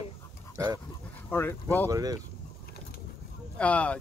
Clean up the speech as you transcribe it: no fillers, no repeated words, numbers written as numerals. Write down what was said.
All right. Well, what it is.